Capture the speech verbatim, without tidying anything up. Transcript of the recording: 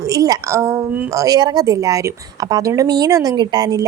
ഇല്ല, ഇറങ്ങത്തില്ല ആരും. അപ്പോൾ അതുകൊണ്ട് മീനൊന്നും കിട്ടാനില്ല.